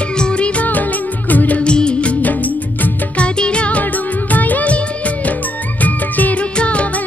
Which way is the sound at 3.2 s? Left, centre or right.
Centre.